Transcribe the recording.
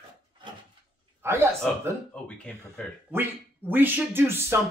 I got something. Oh, we came prepared. We should do something.